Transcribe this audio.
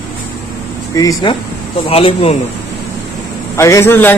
30 না তো ভালোই পুরনো। আর এখানে শুধু।